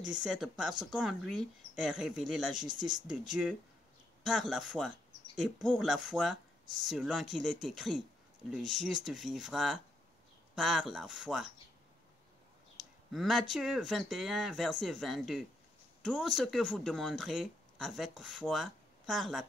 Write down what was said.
17, parce qu'en lui est révélée la justice de Dieu par la foi et pour la foi, selon qu'il est écrit, le juste vivra par la foi. Matthieu 21, verset 22. Tout ce que vous demanderez avec foi par la